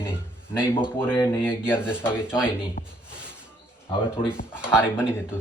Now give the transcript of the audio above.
નહીં, નહીં બપોરે, નહીં 11-10 વાગે, ચોય નહીં. હવે થોડીક સારી બની છે. તો.